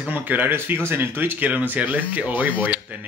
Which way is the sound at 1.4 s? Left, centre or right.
Right.